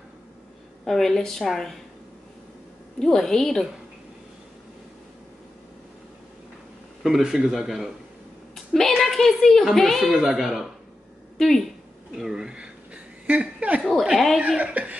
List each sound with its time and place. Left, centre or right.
0.8 s a woman's voice: centre
3.0 s a woman's voice: centre
7.0 s speech: centre
8.9 s a woman's voice: centre
11.3 s speech: centre
12.2 s a sound: centre
14.1 s a woman's voice: centre
14.6 s speech: right